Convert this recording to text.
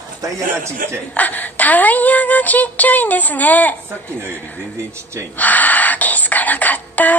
タイヤがちっちゃい。あ、タイヤがちっちゃいんですね。さっきのより全然ちっちゃいんです。ああ、気づかなかった。